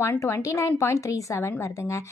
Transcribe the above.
129.37 வருதுங்க.